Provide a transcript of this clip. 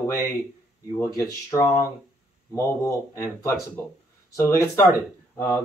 Way you will get strong, mobile, and flexible. So let's get started.